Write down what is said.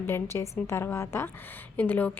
Blend చేసిన తర్వాత ఇందులోకి.